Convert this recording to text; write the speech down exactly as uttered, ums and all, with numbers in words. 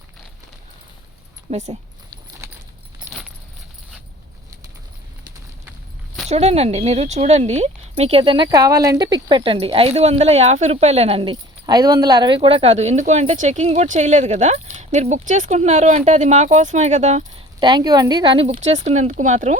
వేసే చూడండి, మీరు చూడండి. మీకు ఏదైనా కావాలంటే పిక్ పెట్టండి. ఐదు వందల యాభై రూపాయలేనండి, ఐదు వందల అరవై కూడా కాదు. ఎందుకు అంటే చెకింగ్ కూడా చేయలేదు కదా. మీరు బుక్ చేసుకుంటున్నారు అంటే అది మా కోసమే కదా. Thank you అండి. కానీ బుక్ చేసుకున్నందుకు మాత్రం.